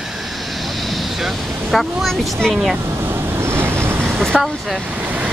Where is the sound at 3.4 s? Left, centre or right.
Right.